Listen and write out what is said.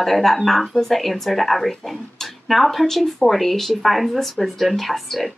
That math was the answer to everything. Now approaching 40, she finds this wisdom tested.